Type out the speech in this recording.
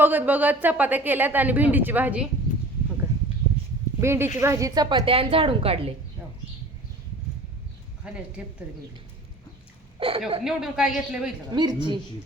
बघत बघत चपात्या केल्यात आणि भेंडीची भाजी, हो का? भेंडीची भाजी, चपात्या आणि झाडून काढले. खाली ठेप तरी बघितलं. निवडून काय घेतलं बघितलं का? मिरची.